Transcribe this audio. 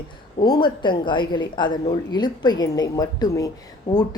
ஊமத்தங்காய்களை அதனுள் இலுப்ப எண்ணெய் மட்டுமே ஊற்றி.